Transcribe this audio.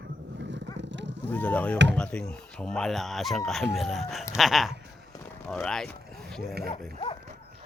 Dala ko yung ating pangmalakasang camera. Alright. Tingnan natin.